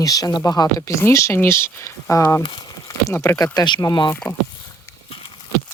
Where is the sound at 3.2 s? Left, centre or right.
Left.